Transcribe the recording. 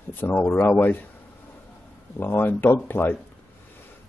It's an old railway line dog plate.